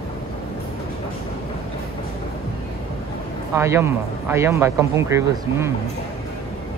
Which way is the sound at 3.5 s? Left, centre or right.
Centre.